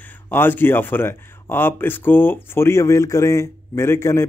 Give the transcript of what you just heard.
आज की ऑफ़र है, आप इसको फौरी अवेल करें। मेरे कहने।